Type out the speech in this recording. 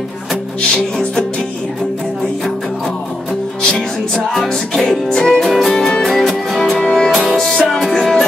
She's the demon in the alcohol. She's intoxicated. Something.